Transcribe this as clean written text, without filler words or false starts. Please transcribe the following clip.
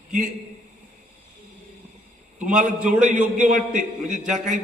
की तुम्हाला जेवढं योग्य वाटते, म्हणजे ज्या काही.